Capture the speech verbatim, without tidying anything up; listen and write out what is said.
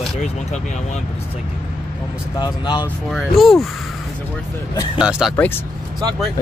But there is one company I want, but it's like almost a thousand dollars for it. Ooh. Is it worth it? Uh, stock brakes? Stock brake.